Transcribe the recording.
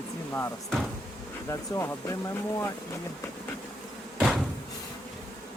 Ці нарости. Для цього димимо і.